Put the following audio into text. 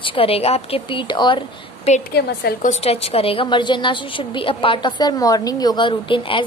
करेगा, आपके पीठ और पेट के मसल को स्ट्रेच करेगा। Marjaryasana should be a part of your morning yoga routine as